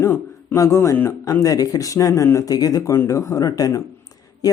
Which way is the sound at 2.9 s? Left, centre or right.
Left.